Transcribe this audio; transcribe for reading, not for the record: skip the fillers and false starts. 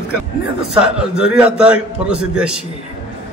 नाही, आता जरी आता परिस्थिती अशी आहे.